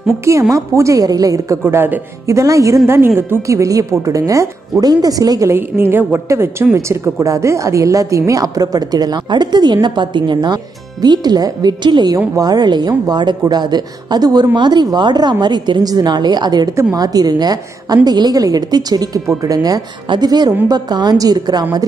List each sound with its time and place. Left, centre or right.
0.2 s a woman's voice: right
1.7 s a woman's voice: right
2.2 s a woman's voice: right
5.5 s a woman's voice: right
6.2 s a woman's voice: right
12.4 s speech: right
16.9 s a woman's voice: right